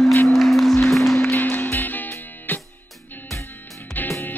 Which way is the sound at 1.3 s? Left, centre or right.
Left.